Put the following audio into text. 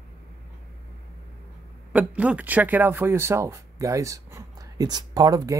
But look, check it out for yourself, guys. It's part of game.